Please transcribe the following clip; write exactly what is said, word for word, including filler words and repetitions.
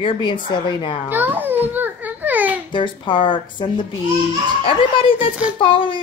You're being silly now. No, there isn't. There's parks and the beach. Everybody that's been following